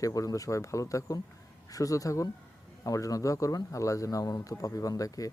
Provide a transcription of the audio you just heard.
সে পর্যন্ত সবাই ভালো থাকুন, সুস্থ থাকুন, আমার জন্য দোয়া করবেন। আল্লাহ যেন আমার মতো পাপী বান্দাকে।